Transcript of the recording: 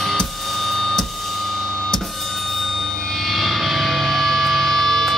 (no speech)